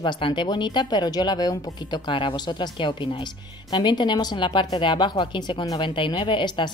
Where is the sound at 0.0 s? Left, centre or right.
Centre.